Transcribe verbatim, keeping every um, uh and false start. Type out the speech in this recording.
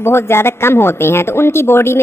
बहुत ज़्यादा कम होते हैं, तो उनकी बॉडी में।